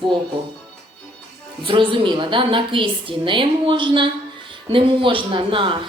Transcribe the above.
Боку. Зрозуміло, да? На кисті не можна, не можна на